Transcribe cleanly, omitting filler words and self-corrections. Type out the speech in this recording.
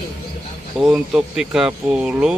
Untuk 30.